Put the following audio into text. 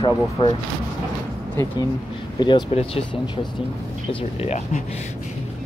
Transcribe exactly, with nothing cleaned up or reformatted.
Trouble for taking videos, but it's just interesting. Is yeah.